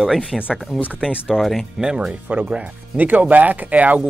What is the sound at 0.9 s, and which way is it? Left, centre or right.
Speech, centre.